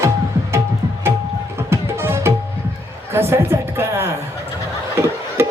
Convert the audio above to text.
कसा आहे झटका?